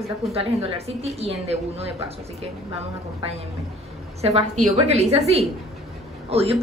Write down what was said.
Cositas puntuales en Dollar City y en D1 de paso, así que vamos, acompáñenme. Se fastidió porque le hice así. Oye,